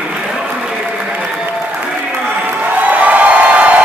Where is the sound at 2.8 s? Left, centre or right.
Right.